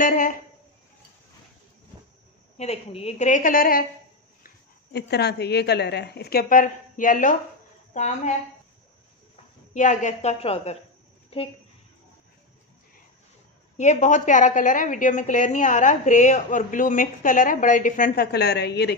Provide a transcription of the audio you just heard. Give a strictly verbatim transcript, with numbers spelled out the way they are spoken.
Colour है, ये देखें जी, ये ग्रे कलर है, इस तरह से ये कलर है, इसके ऊपर येलो काम है। ये आ गया इसका ट्राउज़र, ठीक। ये बहुत प्यारा कलर है, वीडियो में क्लियर नहीं आ रहा, ग्रे और blue mix colour है, बड़ा डिफरेंट सा कलर है। ये देखिए।